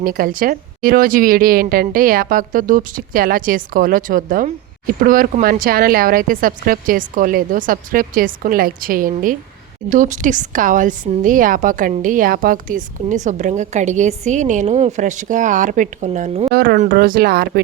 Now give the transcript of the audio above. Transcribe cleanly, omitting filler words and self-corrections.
Culture. ఈరోజు video ఏంటంటే యాపాకుతో dhoop sticks ఎలా చేసుకోవాలో చూద్దాం. ఇప్పటి వరకు మన ఛానల్ ఎవరైతే సబ్స్క్రైబ్ చేసుకోలేదో సబ్స్క్రైబ్ చేసుకుని లైక్ చేయండి. ధూప్ స్టిక్స్ కావాల్సింది యాపాకండి. యాపాకు తీసుకుని శుభ్రంగా కడిగేసి నేను ఫ్రెష్గా ఆరబెట్టుకున్నాను. 2 రోజులు.